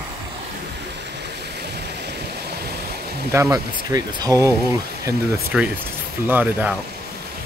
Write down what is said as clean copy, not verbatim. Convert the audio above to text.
Down like the street, this whole end of the street is just flooded out.